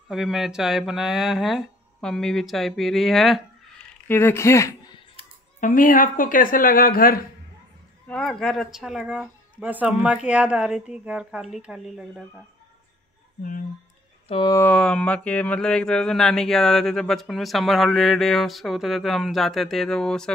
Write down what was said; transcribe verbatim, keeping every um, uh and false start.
अभी मैं चाय बनाया है, मम्मी भी चाय पी रही है। ये देखिए मम्मी, आपको कैसे लगा घर? हाँ, घर अच्छा लगा, बस अम्मा की याद आ रही थी, घर खाली खाली लग रहा था। तो अम्मा के मतलब एक तरह से नानी की याद आ जाती थी। तो बचपन में समर हॉलीडे होते थे तो हम जाते थे, तो वो सब।